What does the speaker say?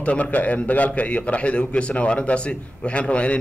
Marka dagaalka iyo qaraxyada ay u geysanaya waa arrintaasi. Waxaan rabaa inay.